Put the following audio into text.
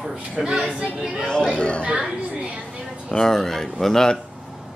Come in and then they all go crazy. All right. Well, not.